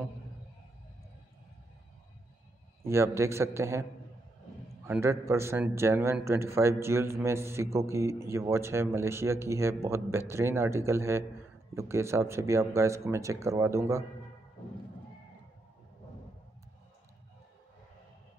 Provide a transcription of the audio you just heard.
ये आप देख सकते हैं 100% जेन्युइन 25 ज्वेल्स में सिको की ये वॉच है, मलेशिया की है। बहुत बेहतरीन आर्टिकल है। लुक के हिसाब से भी आपका इसको मैं चेक करवा दूंगा।